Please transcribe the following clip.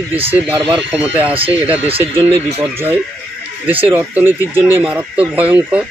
দেশে বারবার ক্ষমতায় আসে, এটা দেশের জন্য বিপর্যয়, দেশের অর্থনীতির জন্য মারাত্মক ভয়ঙ্কর।